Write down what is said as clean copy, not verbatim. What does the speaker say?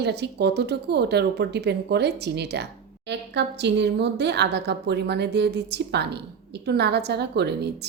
ঠিক কতটুকু ওটার উপর ডিপেন্ড করে চিনিটা। 1 কাপ চিনির মধ্যে আধা কাপ পরিমাণে দিয়ে দিচ্ছি পানি। একটু নাড়াচাড়া করে নিচ্ছি।